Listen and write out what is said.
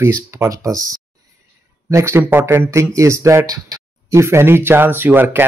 purpose. Next important thing is that if any chance you are